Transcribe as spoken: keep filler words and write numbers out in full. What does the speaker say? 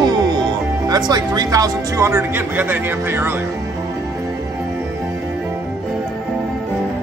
That's like three thousand two hundred again. We got that hand pay earlier.